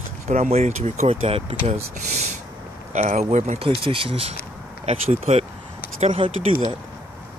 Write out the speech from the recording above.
But I'm waiting to record that because where my PlayStation is actually put, it's kind of hard to do that.